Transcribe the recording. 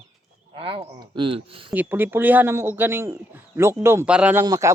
Ah, oo. Gipuli-pulihan na mo og kaning lockdown para lang maka.